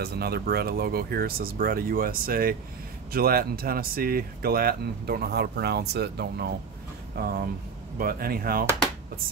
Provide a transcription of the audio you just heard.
There's another Beretta logo here. It says Beretta USA, Gallatin, Tennessee, Gallatin. Don't know how to pronounce it. Don't know. But anyhow, let's